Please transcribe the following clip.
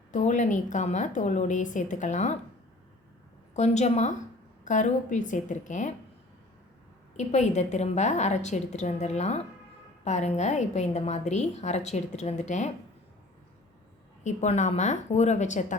தோலை நீக்காமல் தோலோடையே சேர்த்துக்கலாம். கொஞ்சமாக கருவேப்பில் சேர்த்துருக்கேன். இப்போ இதை திரும்ப அரைச்சி எடுத்துகிட்டு வந்துடலாம். பாருங்கள், இப்போ இந்த மாதிரி அரைச்சி எடுத்துகிட்டு வந்துட்டேன். இப்போ நாம் ஊற வச்ச